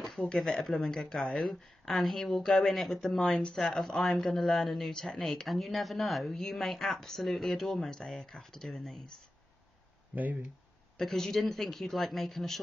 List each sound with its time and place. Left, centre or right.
0.5 s a woman's voice: centre
2.4 s a woman's voice: centre
2.7 s a woman's voice: centre
10.1 s speech: right
11.0 s speech: centre